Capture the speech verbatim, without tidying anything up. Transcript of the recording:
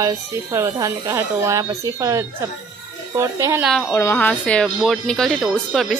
श्रीफल વધારने का है, तो वहाँ पर श्रीफल सब तोड़ते हैं ना और वहाँ से बोट निकलती तो उस पर भी।